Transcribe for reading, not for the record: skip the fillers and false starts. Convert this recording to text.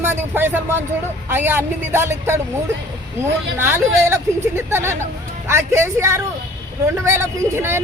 మందికి పైసలు మంచుడు, అయ్యా అన్ని విధాలు ఇస్తాడు. 3, 3, 4 వేల పింఛన్ ఇస్తాను. ఆ కేసీఆర్ 2000 పింఛన్.